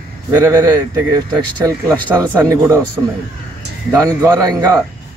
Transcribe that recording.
వేరే వేరే textile clusters అన్నీ కూడా వస్తున్నాయి. దాని ద్వారా ఇంకా